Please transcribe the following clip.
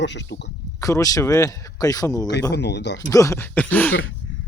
Хороша штука. Коротше, ви кайфанули, да? Кайфанули, так. Да. Супер.